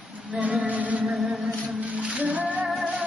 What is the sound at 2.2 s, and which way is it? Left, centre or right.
Music, right.